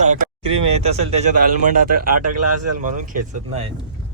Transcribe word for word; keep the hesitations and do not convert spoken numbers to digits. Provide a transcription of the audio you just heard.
Cream येत असेल, त्याच्यात आलमंड आता अटकला असेल म्हणून खेचत नाही.